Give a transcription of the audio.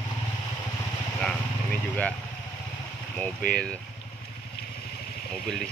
Nah, ini juga mobil di.